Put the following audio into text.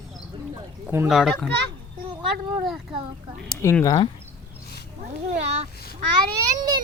ಕುಂಡಾಡಕ. ಹಿಂಗ. ಹಿಂಗ.